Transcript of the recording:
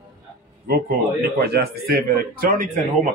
Gũkũ nĩ kwa Just Save Electronics and Home.